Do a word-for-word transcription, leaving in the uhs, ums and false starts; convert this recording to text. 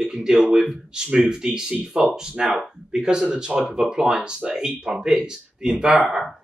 It can deal with smooth D C faults. Now, because of the type of appliance that a heat pump is, the inverter